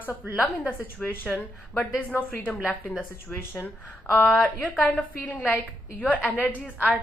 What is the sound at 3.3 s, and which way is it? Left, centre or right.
Speech, left.